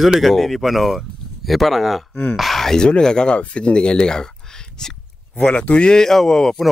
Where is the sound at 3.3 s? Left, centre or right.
Left.